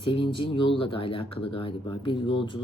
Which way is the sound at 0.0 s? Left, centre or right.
Centre.